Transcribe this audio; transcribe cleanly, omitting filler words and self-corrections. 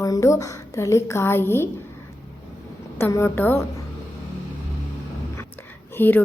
ಅದರಲ್ಲಿ ಕಾಯಿ, ಟೊಮೊಟೊ, ಈರುಳ್ಳಿ.